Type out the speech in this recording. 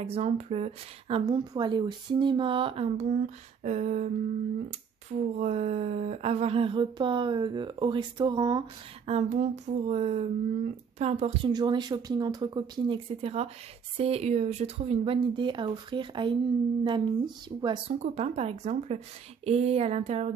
Exemple, un bon pour aller au cinéma, un bon pour avoir un repas au restaurant, un bon pour peu importe une journée shopping entre copines, etc. C'est, je trouve, une bonne idée à offrir à une amie ou à son copain par exemple. Et à l'intérieur